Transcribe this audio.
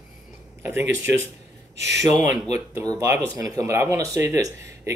I think it's just showing what the revival is going to come. But I want to say this.